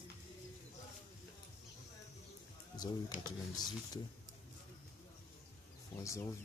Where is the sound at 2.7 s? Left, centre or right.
Centre.